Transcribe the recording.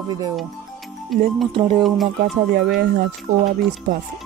Video. Les mostraré una casa de abejas o avispas.